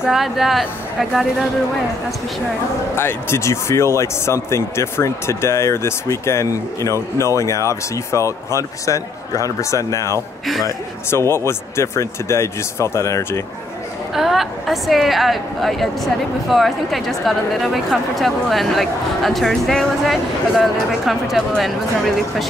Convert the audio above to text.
Glad that I got it out of the way, that's for sure. Did you feel like something different today or this weekend, you know, knowing that obviously you felt 100%, you're 100% now, right? So what was different today? You just felt that energy? I say, I said it before, I think I just got a little bit comfortable, and like on Thursday, was it? I got a little bit comfortable and wasn't really pushing.